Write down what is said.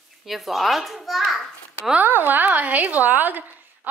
Your vlog? Vlog. Oh, wow. Hey, vlog.